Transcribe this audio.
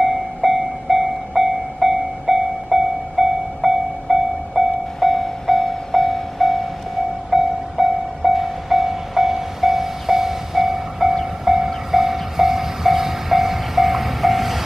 (no speech)